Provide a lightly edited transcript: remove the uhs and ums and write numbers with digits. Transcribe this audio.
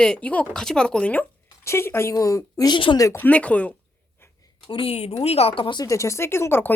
이거 같이 받았거든요? 이거 은신처인데 겁내 커요. 우리 로리가 아까 봤을 때 제 새끼손가락 거의.